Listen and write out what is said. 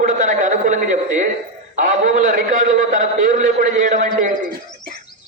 కూడా తనకు అనుకూలంగా చెప్తే ఆ భూముల రికార్డులో తన పేరు లేకుండా చేయడం అంటే ఏంటి?